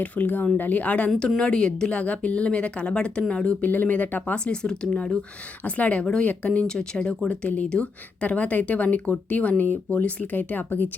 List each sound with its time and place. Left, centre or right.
0.0 s speech: left; by 1.9 s centre
1.9 s speech: left
3.6 s speech: left
4.4 s speech: centre
5.6 s speech: left
6.7 s speech: centre
7.3 s speech: left